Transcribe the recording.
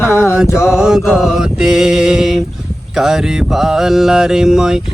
জগতে। কারবালার।